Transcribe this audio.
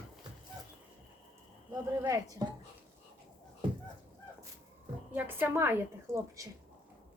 Добрий вечір. Як ся маєте, хлопче?